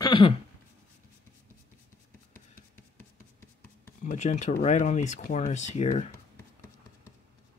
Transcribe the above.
Magenta right on these corners here.